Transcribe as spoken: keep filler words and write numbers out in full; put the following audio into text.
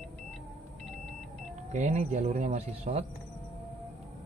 Oke, ini jalurnya masih short.